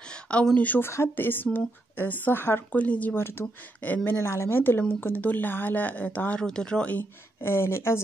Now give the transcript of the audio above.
أو إنه يشوف حد اسمه سحر. كل دي برضو من العلامات اللي ممكن تدل على تعرض الرائي لأذى.